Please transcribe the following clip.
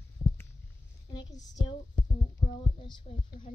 And I can still grow it this way for